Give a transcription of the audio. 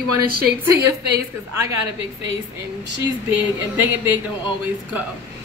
You want to shape to your face, because I got a big face and she's big, and big and big don't always go.